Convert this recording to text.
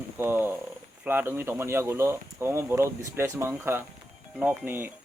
Ko flood wngwi tongmani yagulo kwbangma borok displace ma wngkha nokni.